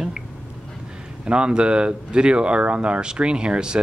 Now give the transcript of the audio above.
And on the video, or on our screen here, it says